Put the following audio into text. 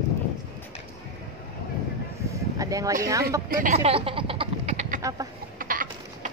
Ada yang lagi ngambek tuh di situ. Apa?